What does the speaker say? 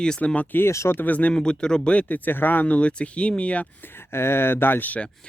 Слимаки, що ви з ними будете робити, це гранули, це хімія. Далі.